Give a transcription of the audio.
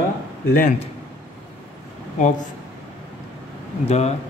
Length of the